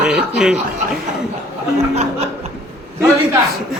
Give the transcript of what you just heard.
જો લીકા.